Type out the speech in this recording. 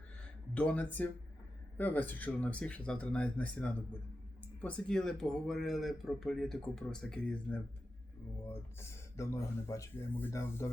Донатсів. Вистачило на всіх, що завтра навіть на сніданок буде. Посиділи, поговорили про політику, про всяке різне. От. Давно його не бачив. Я йому віддав.